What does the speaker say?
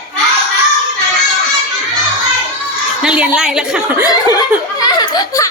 นักเรียนไล่แล้วค่ะ